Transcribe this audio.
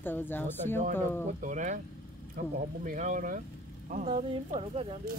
Douz nzaaux siouv gau.